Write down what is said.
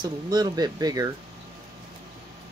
A little bit bigger.